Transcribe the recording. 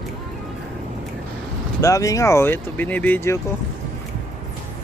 Dami nga oh, ito binibideo ko.